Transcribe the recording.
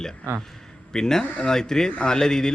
പിന്നെ ഇത്തിരി നല്ല രീതിയിൽ.